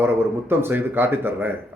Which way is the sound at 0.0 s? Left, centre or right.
Right.